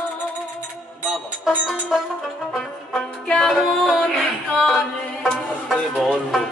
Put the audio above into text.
বাবা কেমন করে বল।